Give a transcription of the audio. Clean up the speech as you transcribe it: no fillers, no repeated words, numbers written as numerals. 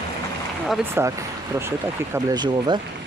A więc tak, proszę, takie kable żyłowe.